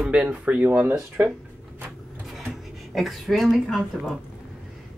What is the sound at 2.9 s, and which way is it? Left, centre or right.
Speech, centre.